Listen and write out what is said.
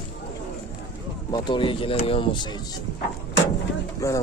Motorga keladigan bo'lsak, mana.